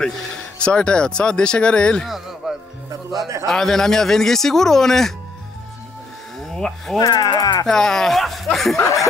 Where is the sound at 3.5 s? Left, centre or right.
Centre.